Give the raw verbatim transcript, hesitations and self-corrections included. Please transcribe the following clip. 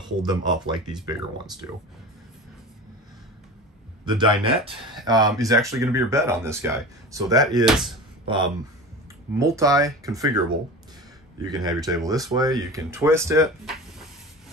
Hold them up like these bigger ones do. The dinette um, is actually gonna be your bed on this guy. So that is um, multi-configurable. You can have your table this way, you can twist it.